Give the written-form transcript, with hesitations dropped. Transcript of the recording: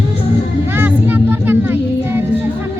না, সিনার দরকার নাই। সামনে।